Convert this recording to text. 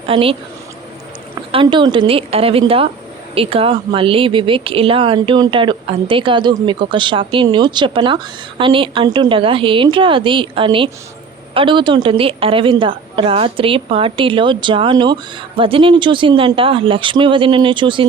అని అంటూ ఉంటుంది అరవింద. ఇక మళ్ళీ వివేక్ ఇలా అంటూ ఉంటాడు, అంతేకాదు మీకు ఒక షాకింగ్ న్యూస్ చెప్పనా అని అంటుండగా ఏంట్రా అది అని అడుగుతుంటుంది అరవింద. రాత్రి పార్టీలో జాను వదినని చూసిందంట, లక్ష్మీ వదినని చూసింది.